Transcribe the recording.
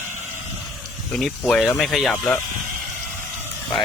ตัวนี้ป่วยแล้วไม่ขยับแล้ว